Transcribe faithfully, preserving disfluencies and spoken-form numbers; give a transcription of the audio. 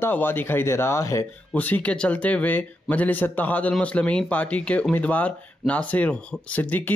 हुआ दिखाई दे रहा है। उसी के चलते हुए मजलिस इत्तेहादुल मुस्लिमीन पार्टी के उम्मीदवार नासिर सिद्दीकी।